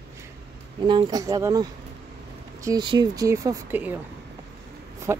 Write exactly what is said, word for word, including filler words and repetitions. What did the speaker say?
Inaan ka gadano jiijiif jiifafka iyo.